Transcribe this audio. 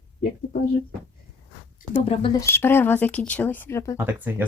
Як то кажуть. Добре, в мене ж перерва закінчилась вже. А так це я.